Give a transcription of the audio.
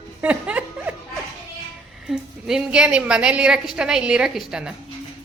ನಿನಗೆ ನಿಮ್ಮ ಮನೇಲಿ ಇರಕ್ಕೆ ಇಷ್ಟನಾ, ಇಲ್ಲಿರಕ್ಕೆ ಇಷ್ಟನಾ?